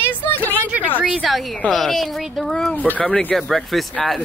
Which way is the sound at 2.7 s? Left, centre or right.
Centre.